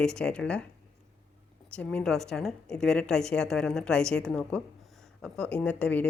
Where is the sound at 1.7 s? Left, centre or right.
Centre.